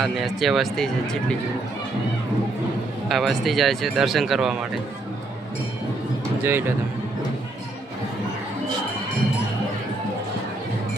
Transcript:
આ નેચે વસ્તી છે, જેટલી જુઓ આ વસ્તી જાય છે દર્શન કરવા માટે, જોઈ લો તમે.